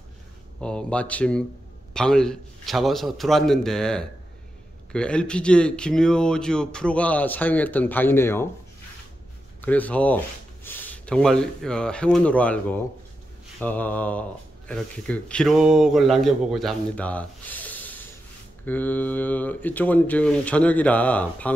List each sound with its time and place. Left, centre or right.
0.6 s speech: centre
9.6 s speech: centre
13.6 s speech: centre